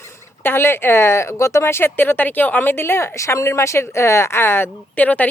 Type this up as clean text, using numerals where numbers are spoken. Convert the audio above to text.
তাহলে গত মাসের 13 তারিখে অমে দিলে সামনের মাসের 13 তারিখ।